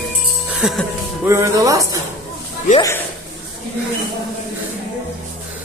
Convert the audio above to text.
We were the last. Yeah.